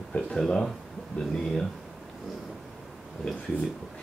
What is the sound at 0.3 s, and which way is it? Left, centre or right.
Speech, centre.